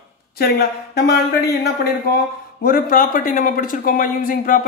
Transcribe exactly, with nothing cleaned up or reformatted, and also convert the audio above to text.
சரிங்களா? நம்ம ஆல்ரெடி என்ன பண்ணியிருக்கோம்? ஒரு ப்ராப்பர்ட்டி நம்ம படிச்சிருக்கோமா? Using property.